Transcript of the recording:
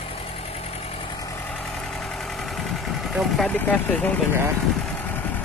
Tem um bocado de caixa junta já.